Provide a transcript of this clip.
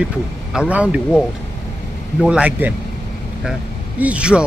People around the world no like them. Israel.